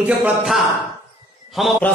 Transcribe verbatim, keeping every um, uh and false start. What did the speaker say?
के प्रथा हम।